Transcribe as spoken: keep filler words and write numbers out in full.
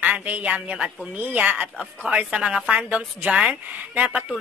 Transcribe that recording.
Andre, Yamyam at Fumiya, at of course sa mga fandoms dyan na patuloy.